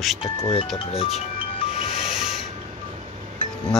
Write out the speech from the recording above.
Ж такое-то, блядь.